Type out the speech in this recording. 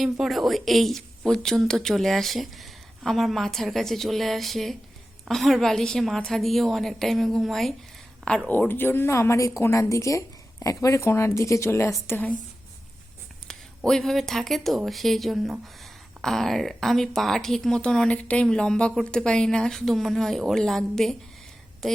পরে ও এই পর্যন্ত চলে আসে, আমার মাথার কাছে চলে আসে, আমার বালিশে মাথা দিয়েও অনেক টাইমে ঘুমাই। আর ওর জন্য আমার এই কোণার দিকে, একবারে কোণার দিকে চলে আসতে হয়, ওইভাবে থাকে তো সেই জন্য। আর আমি পা ঠিক মতন অনেক টাইম লম্বা করতে পারি না, শুধু মনে হয় ওর লাগবে। তাই।